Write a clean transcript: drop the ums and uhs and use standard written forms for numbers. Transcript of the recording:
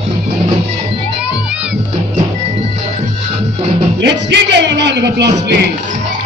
Let's give them a round of applause, please.